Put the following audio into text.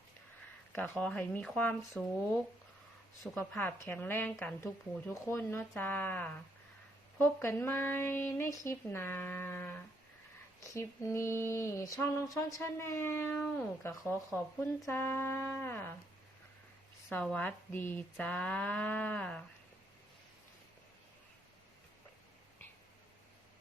ก็ขอให้มีความสุข สุขภาพแข็งแรงกันทุกผู้ทุกคนเนาะจ้า พบกันใหม่ในคลิปหน้า คลิปนี้ช่องน้องชอน Channel ก็ขอขอบคุณจ้า สวัสดีจ้า